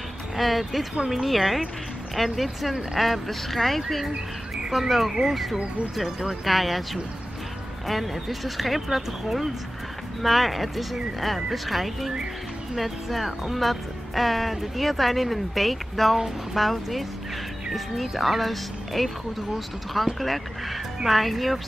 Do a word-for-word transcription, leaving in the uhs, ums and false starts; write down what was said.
Uh, dit formulier en dit is een uh, beschrijving van de rolstoelroute door GaiaZOO. En het is dus geen plattegrond, maar het is een uh, beschrijving met, uh, omdat uh, de dierentuin in een beekdal gebouwd is, is niet alles even goed rolstoeltoegankelijk. Maar hierop